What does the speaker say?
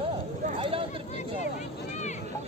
Aylantirib ketyapti.